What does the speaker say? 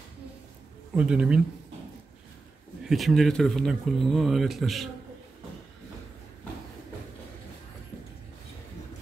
O dönemin hekimleri tarafından kullanılan aletler.